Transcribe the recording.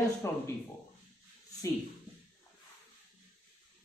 24 C.